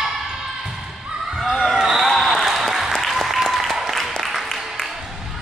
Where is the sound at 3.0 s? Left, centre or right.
Centre.